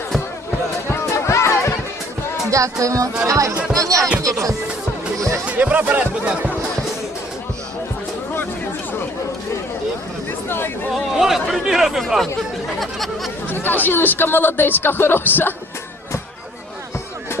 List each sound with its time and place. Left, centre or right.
1.3 s music: left
2.5 s speech: right
5.5 s speech: right
10.9 s speech: centre
12.8 s a sound: centre
13.5 s speech: left